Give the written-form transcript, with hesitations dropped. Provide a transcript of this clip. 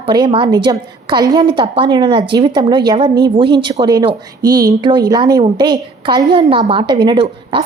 ప్రేమ నిజం. కళ్యాణ్ని తప్ప నేను నా జీవితంలో ఎవరిని ఊహించుకోలేను. ఈ ఇంట్లో ఇలానే ఉంటే కళ్యాణ్ నా మాట వినడు. నా